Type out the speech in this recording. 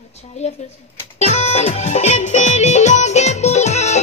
अच्छा, ये फिर से। एक बेरी लगे बुला।